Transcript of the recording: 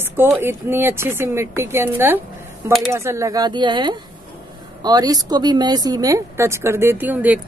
इसको इतनी अच्छी सी मिट्टी के अंदर बढ़िया सा लगा दिया है और इसको भी मैं इसी में टच कर देती हूँ।